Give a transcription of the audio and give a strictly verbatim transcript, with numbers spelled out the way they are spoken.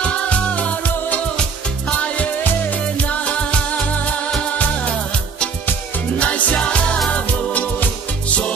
Hayena. Naisiavo.